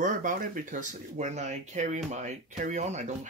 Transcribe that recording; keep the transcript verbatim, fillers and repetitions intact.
Worry about it because when I carry my carry-on, I don't.